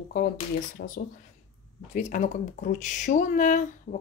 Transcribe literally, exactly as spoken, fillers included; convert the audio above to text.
Вот две сразу. Вот видите, оно как бы крученое.